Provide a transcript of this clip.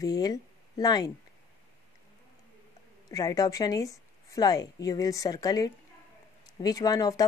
Whale, lion. Right option is fly. You will circle it. Which one of the